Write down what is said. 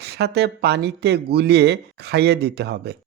সাথে পানিতে গুলিয়ে খাইয়ে দিতে হবে।